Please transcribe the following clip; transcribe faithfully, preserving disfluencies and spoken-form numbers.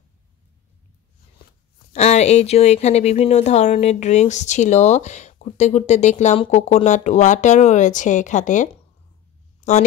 আর এই যে এখানে বিভিন্ন ধরনের ড্রিঙ্কস ছিল, ঘুরতে ঘুরতে দেখলাম কোকোনাট ওয়াটারও রয়েছে এখানে। অনেক।